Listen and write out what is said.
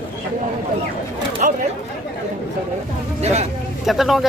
କେତେ ଟଙ୍କା?